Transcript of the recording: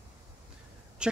Check.